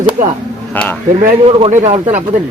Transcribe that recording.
പെരുമ്പഴാഞ്ഞോട് കൊണ്ടുപോയിട്ട് അവിടെ തന്നെ അപ്പം തന്നെ.